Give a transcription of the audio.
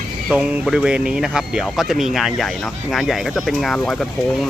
ตรงบริเวณนี้นะครับ เดี๋ยวก็จะมีงานใหญ่เนาะงานใหญ่ก็จะเป็นงานลอยกระทง